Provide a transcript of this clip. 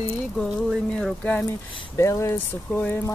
Голыми руками, белое сухое.